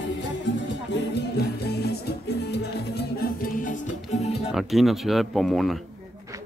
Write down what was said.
Aquí en la ciudad de Pomona.